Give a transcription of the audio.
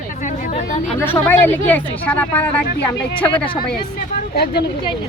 আমরা সবাই এলেগে আছি, সারা পাড়া ডাক দিয়ে আমরা ইচ্ছা করে সবাই আছি।